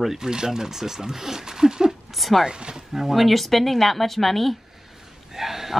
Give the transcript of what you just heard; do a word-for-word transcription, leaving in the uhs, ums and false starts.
Re- redundant system. Smart. When you're spending that much money. Yeah.